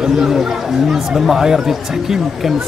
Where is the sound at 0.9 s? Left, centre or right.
Centre.